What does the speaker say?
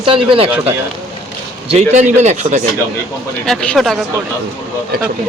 যেটা নেবেন 100 টাকা, যেইটা নেবেন 100 টাকা। 100 টাকা করে। 100 টাকা।